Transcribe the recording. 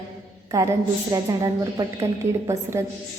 कारण दुसऱ्या झाडांवर पटकन कीड पसरत.